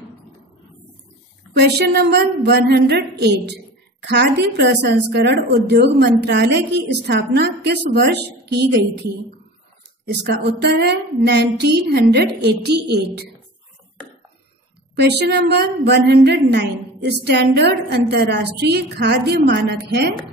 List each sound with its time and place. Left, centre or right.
1.5 s a woman's voice: right
15.0 s a woman's voice: right